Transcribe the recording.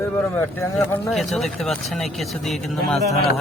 কেঁচো দেখতে পাচ্ছেন, এই কেঁচো দিয়ে কিন্তু মাছ ধরা হয়।